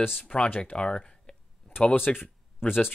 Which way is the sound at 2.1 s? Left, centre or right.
Left.